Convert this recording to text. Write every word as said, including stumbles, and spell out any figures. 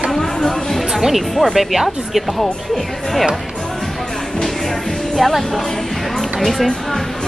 twenty-four, baby. I'll just get the whole kit. Hell. Yeah, I like this one. Let me see.